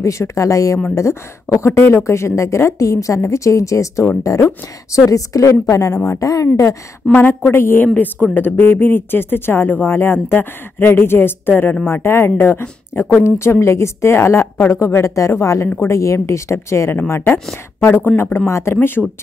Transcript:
షూట్కి అలా ఏముండదు, ఒకటే లొకేషన్ దగ్గర థీమ్స్ అన్నవి చేంజ్ చేస్తూ ఉంటారు. సో రిస్క్ లేని పని అనమాట. అండ్ మనకు కూడా ఏం రిస్క్ ఉండదు, బేబీని ఇచ్చేస్తే చాలు, వాళ్ళే అంతా రెడీ చేస్తారు అనమాట. అండ్ కొంచెం లెగిస్తే అలా పడుకోబెడతారు, వాళ్ళని కూడా ఏం డిస్టర్బ్ చేయరనమాట. పడుకున్నప్పుడు మాత్రమే షూట్.